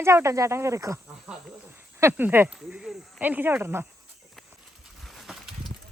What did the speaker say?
ചവിട്ടാൻ ചേട്ടൻ കയറിക്കോ. എന്തേ? എനിക്ക് ചവിട്ടണോ?